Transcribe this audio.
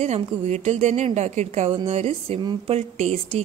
നമുക്ക് വീട്ടിൽ തന്നെ ഉണ്ടാക്കിയെടുക്കാവുന്ന ഒരു സിമ്പിൾ ടേസ്റ്റി